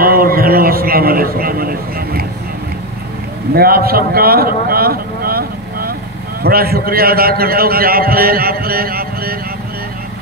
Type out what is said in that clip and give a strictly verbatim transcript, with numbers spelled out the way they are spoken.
और बहनों, अस्सलाम वालेकुम। मैं आप सबका बड़ा शुक्रिया अदा करता हूँ कि आपने।